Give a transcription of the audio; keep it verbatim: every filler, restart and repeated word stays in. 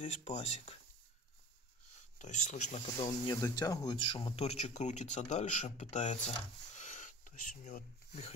Здесь пасик. То есть слышно, когда он не дотягивает, что моторчик крутится дальше, пытается. То есть у него